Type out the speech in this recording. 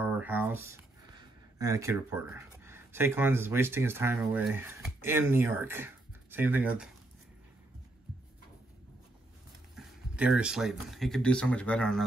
Powerhouse, and a Kid Reporter. Saquon is wasting his time away in New York. Same thing with Darius Slayton. He could do so much better on